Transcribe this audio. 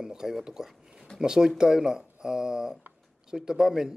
の会話とか、そういったようなそういった場面。